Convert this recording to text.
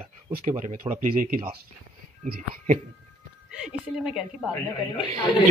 उसके बारे में थोड़ा प्लीज़, एक ही लास्ट जी। इसीलिए मैं कह रही थी बाद में करेंगे।